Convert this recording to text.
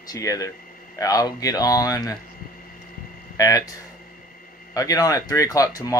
Together. I'll get on at 3 o'clock tomorrow.